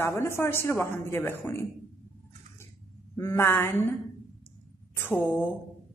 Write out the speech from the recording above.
زبان فارسی رو با هم دیگه بخونیم. من، تو.